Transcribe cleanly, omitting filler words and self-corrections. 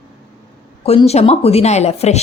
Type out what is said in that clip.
கொஞ்சமாக புதினா இலை ஃப்ரெஷ்.